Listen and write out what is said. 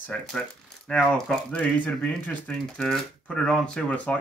Set. But now I've got these, it'll be interesting to put it on, see what it's like.